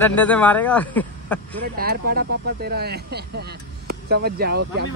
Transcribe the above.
डंडे से मारेगा। तूने टायर पाड़ा पापा तेरा है। समझ जाओ क्या।